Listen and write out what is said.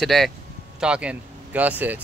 Today, talking gussets.